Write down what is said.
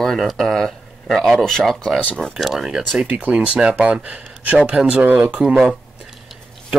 Carolina, or Auto Shop Class in North Carolina. You got Safety Clean, Snap-on, Shell Pennzoil, Okuma,